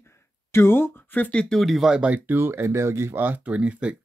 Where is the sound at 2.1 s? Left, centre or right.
Right.